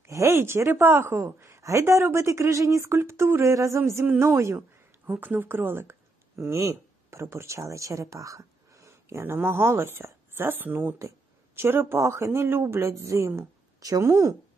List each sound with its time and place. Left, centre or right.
0.0 s a sound: right
0.4 s speech: right
4.6 s speech: right
11.0 s speech: right